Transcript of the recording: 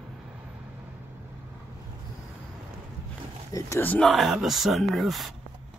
It does not have a sunroof.